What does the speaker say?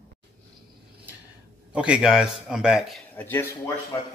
Okay guys, I'm back. I just washed my